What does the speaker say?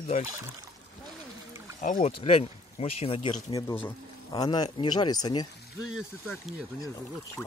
Дальше. А вот, глянь, мужчина держит медузу. А она не жалится, не? Да если так, нет, у нее же вот что.